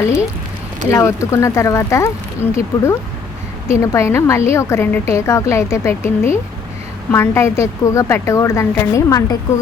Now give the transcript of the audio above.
ఇలా ఒత్తుకున్న తర్వాత ఇంక ఇప్పుడు దీనిపైన మళ్ళీ ఒక 2 టేకాకులు అయితే పెట్టింది. మంట అయితే ఎక్కువగా పెట్టకూడదంటండి. మంట ఎక్కువగా.